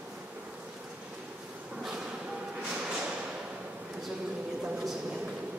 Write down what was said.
Zrobimy je tam na ziemię.